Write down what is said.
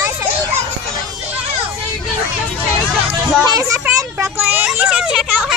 Here's my friend Brooklyn. You should check out her.